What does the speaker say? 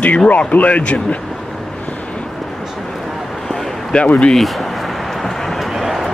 The Rock legend. That would be.